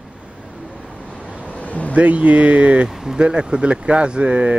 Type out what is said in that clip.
Ecco, delle case.